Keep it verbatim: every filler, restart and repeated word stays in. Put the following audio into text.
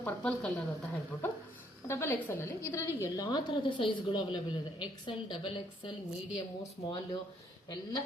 Purple colour ಅಂತ ಹೇಳ್ಬಿಟ್ಟು double XL ಅಲ್ಲಿ. ಇದರಲ್ಲಿ ಎಲ್ಲ ಥರದ ಸೈಜ್ಗಳು ಅವೈಲೇಬಲ್ ಇದೆ. X L, double X L, medium, small ಎಲ್ಲ.